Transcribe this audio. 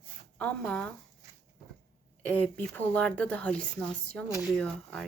Ama bipolarda da halüsinasyon oluyor.